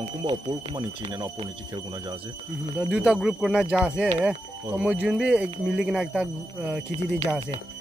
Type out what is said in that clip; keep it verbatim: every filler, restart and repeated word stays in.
কোনোবা ওপৰ, কোনোবা নিচে, এনে ওপৰ নিচে খেল কোনা যা আছে। তো দুটা গ্ৰুপ কৰনা যা আছে। তো মই যোন বি মিলি কিনে একটা খেতি দি যা আছে।